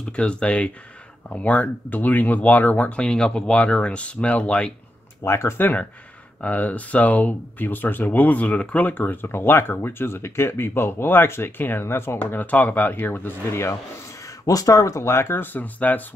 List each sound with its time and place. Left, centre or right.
0.1 s speech: centre
5.2 s speech: left
6.4 s speech: left
14.4 s speech: left